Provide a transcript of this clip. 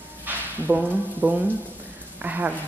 Boom, boom. I have